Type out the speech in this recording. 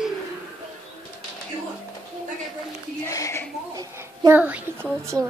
No, he can't see me.